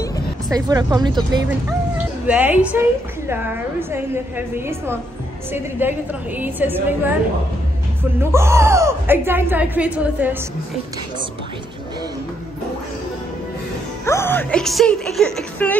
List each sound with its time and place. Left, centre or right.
0.5 s speech: centre
3.9 s a woman's voice: centre
8.2 s speech: centre
14.0 s a woman's voice: centre